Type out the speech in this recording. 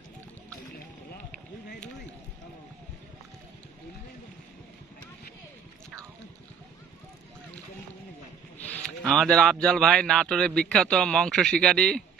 আমাদের আফজাল ভাই নাটোরের বিখ্যাত মাংস শিকারী।